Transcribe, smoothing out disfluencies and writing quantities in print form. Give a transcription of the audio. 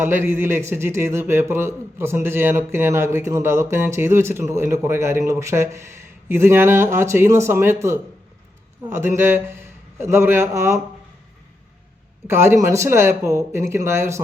നല്ല രീതിയിൽ എക്സിക്യൂട്ട് ചെയ്ത് പേപ്പർ പ്രസൻറ്റ് ചെയ്യാനൊക്കെ ഞാൻ ആഗ്രഹിക്കുന്നുണ്ട്. അതൊക്കെ ഞാൻ ചെയ്തു വെച്ചിട്ടുണ്ട് അതിന്റെ കുറേ കാര്യങ്ങൾ. പക്ഷേ ഇത് ഞാൻ ആ ചെയ്യുന്ന സമയത്ത് അതിന്റെ എന്താ പറയുക, ആ കാര്യം മനസ്സിലായപ്പോൾ എനിക്കുണ്ടായ ഒരു